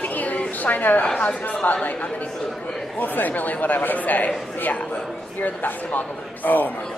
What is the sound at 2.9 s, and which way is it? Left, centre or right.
Speech, left.